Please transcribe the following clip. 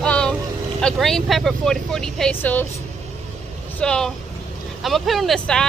A green pepper 40 pesos. So I'm gonna put on the side.